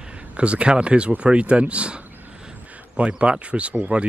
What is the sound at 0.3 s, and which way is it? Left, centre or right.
Speech, right.